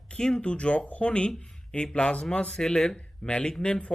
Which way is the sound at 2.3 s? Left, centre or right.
Left.